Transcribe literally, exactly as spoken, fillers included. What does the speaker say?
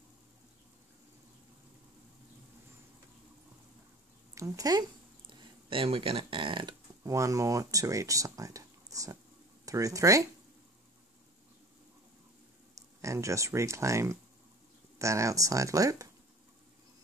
Okay, then we're going to add one more to each side. So through three, and just reclaim that outside loop.